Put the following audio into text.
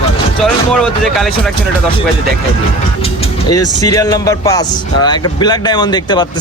চলেন পরবর্তী যে কালেকশন রাখছেন এটা দর্শক ভাইদের দেখাই দিই। এই যে সিরিয়াল নাম্বার 5, একটা ব্ল্যাক ডায়মন্ড দেখতে পাচ্ছি।